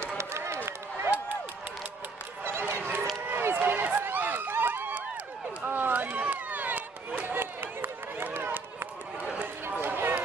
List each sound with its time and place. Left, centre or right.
0.2 s run: right
2.4 s run: right
9.2 s a sound: right
9.7 s music: right